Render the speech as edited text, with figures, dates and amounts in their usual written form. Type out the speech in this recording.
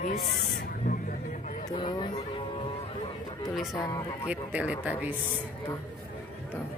Tuh tulisan Bukit Teletubbies tuh. Tuh.